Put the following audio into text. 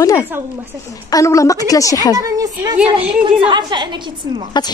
ولا والله. أنا والله ما قلت لها شي حاجة. راني سمعت، كنت عارفه أنا كيتسمى.